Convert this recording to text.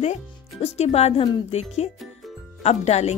उसके बाद हम देखिए अब डालेंगे।